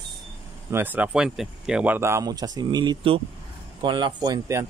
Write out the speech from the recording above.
Nuestra fuente, que guardaba mucha similitud con la fuente.